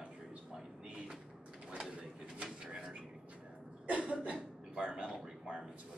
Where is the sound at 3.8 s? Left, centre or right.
Right.